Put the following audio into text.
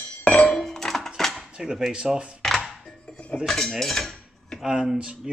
Take the base off, put this in there, and you